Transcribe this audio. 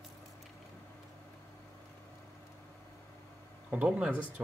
Удобная застежка.